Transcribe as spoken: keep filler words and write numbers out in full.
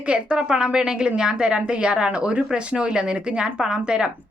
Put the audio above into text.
എത്ര പണം വേണമെങ്കിലും ഞാൻ തരാൻ തയ്യാറാണ്, ഒരു പ്രശ്നവും ഇല്ല, നിനക്ക് ഞാൻ പണം തരാം.